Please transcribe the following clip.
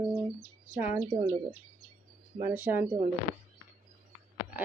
శాంతి ఉండదు, మనశ్శాంతి ఉండదు.